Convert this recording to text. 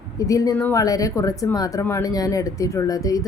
ഇതിൽ നിന്നും വളരെ കുറച്ച് മാത്രമാണ് ഞാൻ എടുത്തിട്ടുള്ളത്. ഇത്.